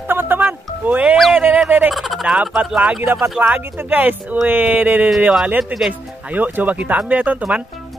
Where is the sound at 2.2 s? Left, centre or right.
Centre.